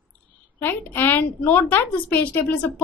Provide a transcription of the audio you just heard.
Right? And note that this page table is a